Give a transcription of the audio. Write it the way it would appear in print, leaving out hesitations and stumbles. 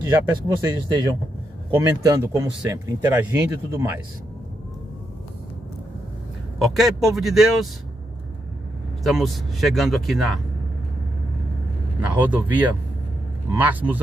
Já peço que vocês estejam comentando, como sempre, interagindo e tudo mais. Ok, povo de Deus? Estamos chegando aqui na rodovia Máximo.